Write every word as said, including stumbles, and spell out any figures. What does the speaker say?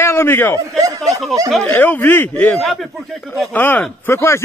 Miguel. Por que que eu tava colocando? Eu vi. Sabe por que que eu tava colocando? Ah, foi com a